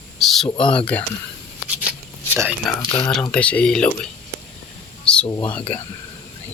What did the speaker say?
Suagan. Tayo nakakarang tayo sa ilaw eh. Suwagan.